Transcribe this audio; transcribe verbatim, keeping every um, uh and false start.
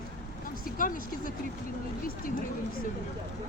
Там всі камешки закріплені, двісті гривень всього.